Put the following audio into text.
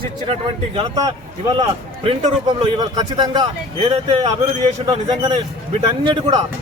ఇచ్చినటువంటి ఘనత ఇవాళ ప్రింట్ రూపంలో ఇవాళ ఖచ్చితంగా ఏదైతే అభివృద్ధి చేసిండో నిజంగానే వీటన్నిటి కూడా.